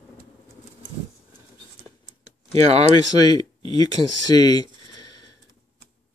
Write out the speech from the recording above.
Yeah, obviously you can see.